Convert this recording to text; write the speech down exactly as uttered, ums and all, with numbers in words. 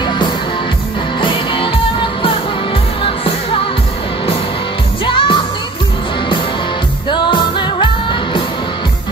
Taking everything in stride. Just need reason, gonna ride.